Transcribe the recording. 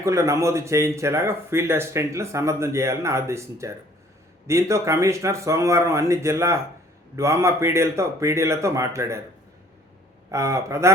బ్యాంకుల్లో నమోదు చేయించేలాగా ఫీల్డ్ అసిస్టెంట్లను సన్నద్ధం చేయాలని ఆదేశించారు. దీంతో కమిషనర్ సోమవారం అన్ని జిల్లా డ్వామా పీడీలతో మాట్లాడారు. ప్రధాన.